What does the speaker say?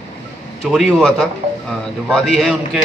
चोरी हुआ था, जो वादी हैं उनके।